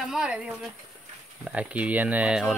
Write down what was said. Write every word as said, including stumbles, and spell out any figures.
Aquí viene.